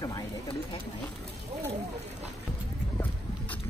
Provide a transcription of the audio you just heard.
Cho mày để cho đứa khác mày.